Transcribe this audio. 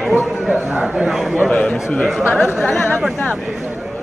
Misuse.